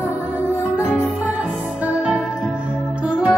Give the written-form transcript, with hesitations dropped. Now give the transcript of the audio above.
Eu não faça tudo.